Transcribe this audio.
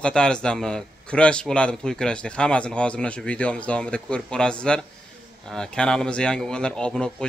Tarzdami, kurash bo'ladimi, to'y kurashlik, hammasini hozir mana shu videomiz davomida ko'rib borasizlar. Kanalimizga yangi bo'lganlar obuna bo'lib qo'yish.